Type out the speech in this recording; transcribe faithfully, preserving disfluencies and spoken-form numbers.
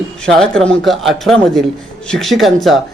शाळा क्रमांक अठरामधील शिक्षिकांचा.